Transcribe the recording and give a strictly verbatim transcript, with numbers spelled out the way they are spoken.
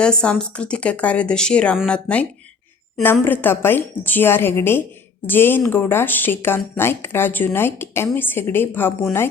ಸಾಂಸ್ಕೃತಿಕ ಕಾರ್ಯದರ್ಶಿ Ramnath Naik, Namrata pi, G R Hegde, J N Gowda, Srikanth Naik, Raju Naik, M S Hegde, Babu Naik.